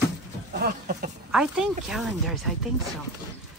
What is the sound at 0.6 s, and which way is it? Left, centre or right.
Speech, right.